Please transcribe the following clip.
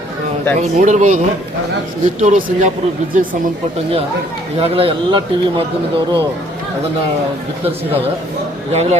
ತಾವು ನೋಡಿರ್ಬೋದು, ನಿಟ್ಟೂರು ಸಿಂಗಾಪುರ ಬ್ರಿಡ್ಜಿಗೆ ಸಂಬಂಧಪಟ್ಟಂಗೆ ಈಗಾಗಲೇ ಎಲ್ಲ ಟಿವಿ ಮಾಧ್ಯಮದವರು ಅದನ್ನು ಬಿತ್ತರಿಸಿದ್ದಾವೆ ಈಗಾಗಲೇ.